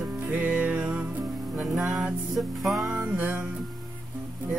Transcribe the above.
Appear, my nights upon them.